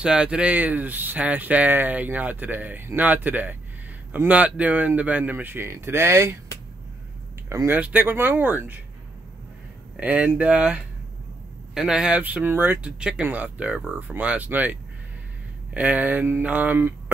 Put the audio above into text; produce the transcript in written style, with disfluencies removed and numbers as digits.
Today is hashtag not today. Not today. I'm not doing the vending machine. Today, I'm going to stick with my orange. And I have some roasted chicken left over from last night. And I'm